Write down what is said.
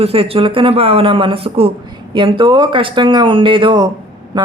చూసే చులకన భావన మనసుకు ఎంతో కష్టంగా ఉండేదో.